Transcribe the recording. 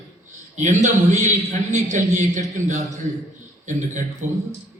எந்த மொழியில் கணினி கல்வியை கற்கின்றார்கள் என்று கேட்போது.